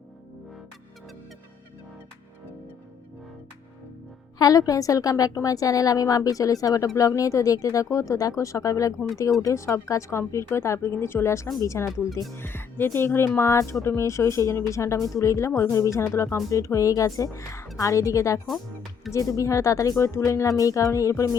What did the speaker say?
Hello friends, welcome back to my channel. আমি মাম্পি চলে এসেছি আবার একটা ব্লগ নিয়ে। তো দেখতে থাকো। তো দেখো, সকালবেলা ঘুম থেকে উঠে সব কাজ কমপ্লিট করে তারপরে কিন্তু চলে আসলাম বিছানা তুলতে। যেহেতু এই ঘরে মা ছোটো মেয়ে শোয়, সেই জন্য বিছানাটা আমি তুলেই দিলাম। ওই ঘরে বিছানা তোলা কমপ্লিট হয়ে গেছে। আর এদিকে দেখো, যেহেতু বিছানা তাড়াতাড়ি করে তুলে নিলাম এই কারণে এরপরে।